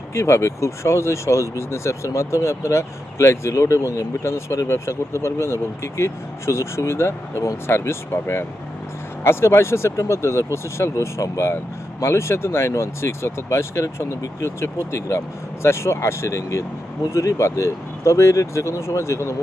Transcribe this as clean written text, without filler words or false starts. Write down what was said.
কিভাবে খুব সহজেই সহজ বিজনেস অ্যাপসের মাধ্যমে আপনারা ফ্লেক্সি লোড এবং এমবি ট্রান্সফারের ব্যবসা করতে পারবেন এবং কী কী সুযোগ সুবিধা এবং সার্ভিস পাবেন। আজকে 22শে সেপ্টেম্বর 2025 সাল, রোজ সোমবার। মালয়েশিয়াতে 916 অর্থাৎ 22 ক্যারেট স্বর্ণ বিক্রি হচ্ছে প্রতি গ্রাম 480 রিঙ্গিত মজুরি বাদে। তবে এই রেট যে কোনো সময় যে কোনো।